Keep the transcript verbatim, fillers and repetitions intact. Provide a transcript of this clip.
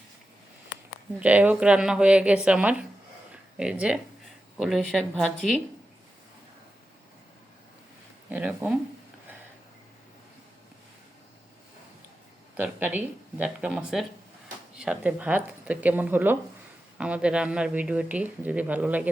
যাই হোক, রান্না হয়ে গেছে আমার। এই যে কলই শাক ভাজি, এরকম তরকারি, জাটকা মাছের সাথে ভাত। তো কেমন হলো আমাদের রান্নার ভিডিওটি? যদি ভালো লাগে।